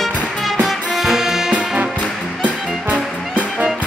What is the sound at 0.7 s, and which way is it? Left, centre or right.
Music, centre.